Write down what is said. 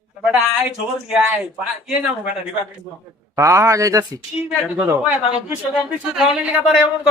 বেটা আয়, জলদি আয়, ইয়ে যাবো বেটা, ডিপার্টমেন্ট। হ্যাঁ, যাইতাছি। কি বেটা, 200 গ্রাম বিস্কুট খাওয়ানোর লিগা তোর এমন।